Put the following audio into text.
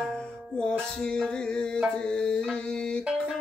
忘れて。